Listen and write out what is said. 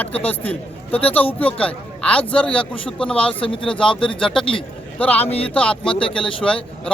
अटकत असतील तर त्याचा उपयोग काय? आज जर या कृषी उत्पन्न बाजार समितीने जबाबदारी झटकली तर आम्ही इथं आत्महत्या केल्याशिवाय.